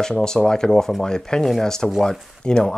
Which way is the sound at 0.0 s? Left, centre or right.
Centre.